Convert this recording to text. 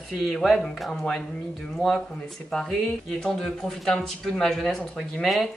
Ça fait ouais, donc un mois et demi, 2 mois qu'on est séparés. Il est temps de profiter un petit peu de ma jeunesse entre guillemets.